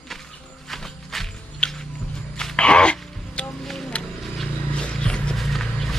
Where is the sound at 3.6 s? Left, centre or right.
Centre.